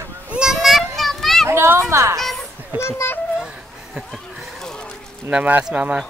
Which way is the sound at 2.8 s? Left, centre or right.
Left.